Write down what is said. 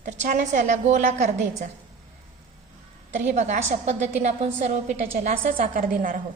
तर छान असा याला गोल आकार द्यायचा. तर हे बघा, अशा पद्धतीने आपण सर्व पिठाच्या असाच आकार देणार आहोत.